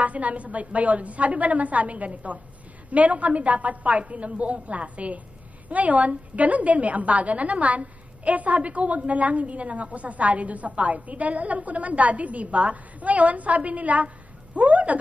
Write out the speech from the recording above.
Klase namin sa biology, sabi ba naman sa amin ganito, meron kami dapat party ng buong klase. Ngayon, ganun din, may ambaga na naman. Eh, sabi ko, wag na lang, hindi na lang ako sasali dun sa party. Dahil alam ko naman, Daddy, di ba? Ngayon, sabi nila, hu,